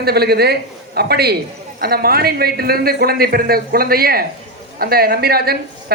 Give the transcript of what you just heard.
விழுகுது. அப்படி அந்த மானின் வயிற்றிலிருந்து குழந்தை பிறந்த குழந்தைய அந்த நம்பிராஜன்